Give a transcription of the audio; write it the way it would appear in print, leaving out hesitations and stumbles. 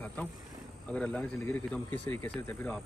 दिखाता हूँ। अगर अल्लाह ने ज़िंदगी रखी तो हम किस तरीके से रहते हैं फिर आप।